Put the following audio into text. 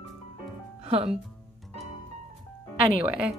Anyway.